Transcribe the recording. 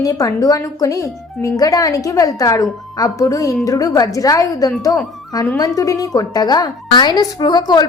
పండు అనుకుని మింగడానికి వెళ్తాడు. అప్పుడు ఇంద్రుడు వజ్రాయుధంతో హనుమంతుడిని కొట్టగా ఆయన స్పృహ.